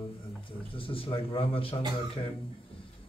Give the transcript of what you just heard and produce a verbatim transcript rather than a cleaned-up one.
And uh, this is like Ramachandra came.